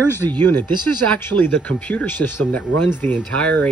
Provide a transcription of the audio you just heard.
Here's the unit. This is actually the computer system that runs the entire